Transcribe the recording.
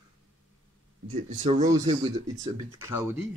It's a rosé with, it's a bit cloudy.